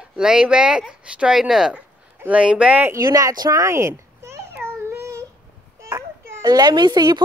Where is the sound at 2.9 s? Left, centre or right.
Right.